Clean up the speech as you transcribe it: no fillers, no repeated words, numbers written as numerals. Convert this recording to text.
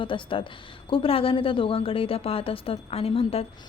असतात. खूप रागाने त्या दोघांकडे त्या पाहत असतात आणि म्हणतात.